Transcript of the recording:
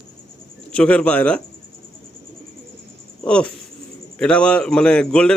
চোখের পায়রা। ওফ, এটা আবার মানে গোল্ডেন।